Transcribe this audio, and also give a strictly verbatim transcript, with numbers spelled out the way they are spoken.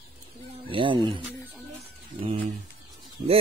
Yan. Mm. Hindi.